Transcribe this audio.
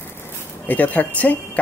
এটা থাকছে।